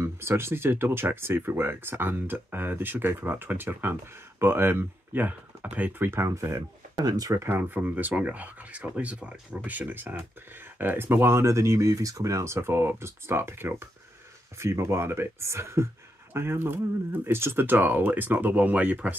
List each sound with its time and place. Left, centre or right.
0.0 s speech: right
7.3 s speech: right